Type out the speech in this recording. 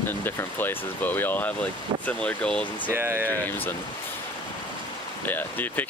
In different places, but we all have like similar goals and similar dreams, and yeah. Do you pick